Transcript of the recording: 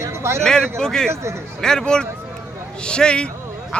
মেহেরপুর সেই।